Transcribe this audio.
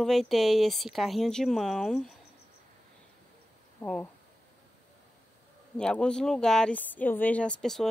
Aproveitei esse carrinho de mão, ó. Em alguns lugares eu vejo as pessoas.